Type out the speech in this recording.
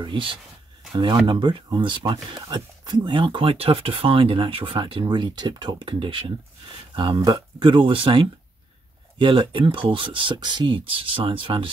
And they are numbered on the spine. I think they are quite tough to find in actual fact in really tip-top condition, but good all the same. Yeah, look, Impulse Succeeds Science Fantasy.